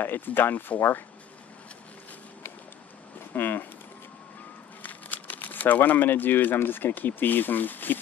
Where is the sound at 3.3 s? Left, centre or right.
Left.